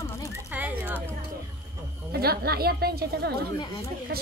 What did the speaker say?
Đó, lại bên chơi rồi.